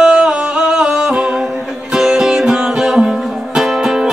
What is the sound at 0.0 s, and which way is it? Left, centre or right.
Music, centre.